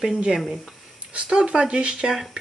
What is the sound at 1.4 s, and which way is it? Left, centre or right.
Speech, right.